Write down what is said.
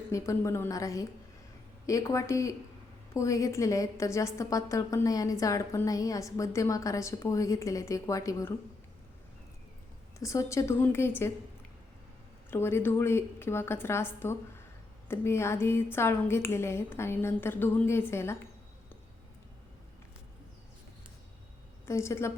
चटणी पण बनवणार आहे. एक वाटी पोहे घेतलेले आहेत, तर जास्त पातळ पण नाही आणि जाड पण नाही, असं मध्यम आकाराचे पोहे घेतलेले आहेत एक वाटी भरून. तर स्वच्छ धुवून घ्यायचे. तर वरी धूळ किंवा कचरा असतो, तर मी आधी चाळून घेतलेले आहेत आणि नंतर धुवून घ्यायचं याला. तर याच्यातला.